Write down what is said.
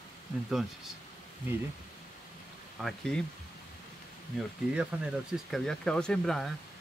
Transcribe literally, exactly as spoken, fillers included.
Entonces, mire, aquí mi orquídea Phalaenopsis que había quedado sembrada.